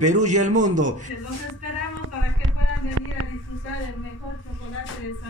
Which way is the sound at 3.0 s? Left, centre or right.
Right.